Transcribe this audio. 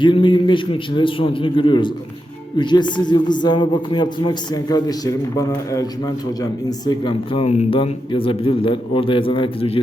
20-25 gün içinde sonucunu görüyoruz. Ücretsiz yıldızname bakımı yaptırmak isteyen kardeşlerim bana Ercüment Hocam Instagram kanalından yazabilirler. Orada yazan herkese ücretsiz.